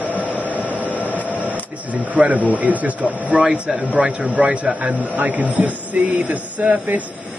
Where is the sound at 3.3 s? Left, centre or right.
Right.